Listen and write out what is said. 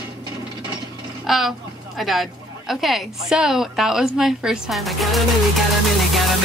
Oh, I died. Okay, so that was my first time.